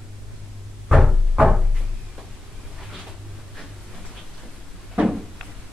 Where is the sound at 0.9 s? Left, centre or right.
Centre.